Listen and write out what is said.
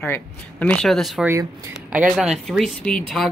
All right, let me show this for you. I got it on a 3-speed toggle.